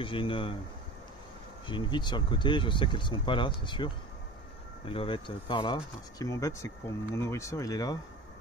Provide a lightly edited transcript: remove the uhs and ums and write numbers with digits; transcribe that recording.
J'ai une vitre sur le côté, je sais qu'elles sont pas là, c'est sûr. Elles doivent être par là. Alors, ce qui m'embête, c'est que pour mon nourrisseur, il est là.